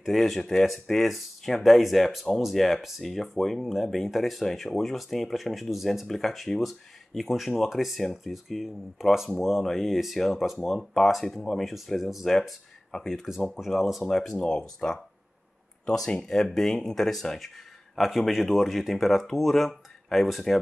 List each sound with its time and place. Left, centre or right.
0.0 s speech: centre
12.3 s speech: centre
13.7 s speech: centre
14.3 s speech: centre
16.3 s speech: centre